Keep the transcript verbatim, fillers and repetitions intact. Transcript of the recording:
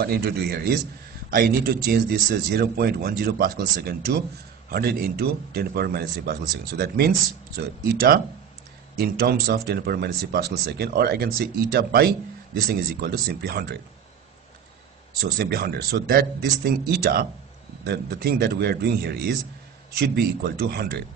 What I need to do here is I need to change this uh, zero point one zero Pascal second to one hundred into ten power minus three Pascal second. So that means, so eta in terms of ten power minus three Pascal second, or I can say eta by this thing is equal to simply one hundred. So simply one hundred. So that this thing eta, the, the thing that we are doing here is should be equal to one hundred.